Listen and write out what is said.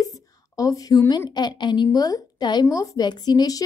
Of human and animal, time of vaccination.